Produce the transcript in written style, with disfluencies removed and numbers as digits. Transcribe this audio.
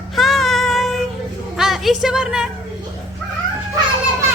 Hi. ആ, ഈശ പറഞ്ഞേ.